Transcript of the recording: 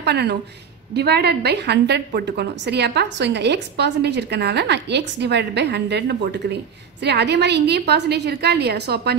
பண்ணணும்? Divided by 100 போட்டுக்கணும், சரியாப்பா? So இங்கே எக்ஸ் பர்சன்டேஜ் இருக்கனால நான் X divided by 100னு போட்டுக்கிறேன், சரி? அதே மாதிரி இங்கேயும் பர்சன்டேஜ் இருக்கா இல்லையா? ஸோ அப்போ.